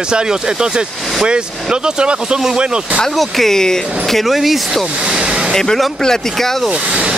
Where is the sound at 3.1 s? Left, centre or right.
Centre.